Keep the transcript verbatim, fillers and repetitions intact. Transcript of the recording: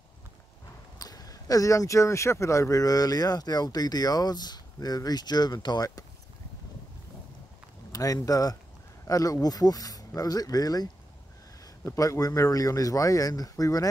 There's a young German Shepherd over here earlier, the old D D Rs, the East German type. And uh, had a little woof woof, that was it really. The bloke went merrily on his way and we went out.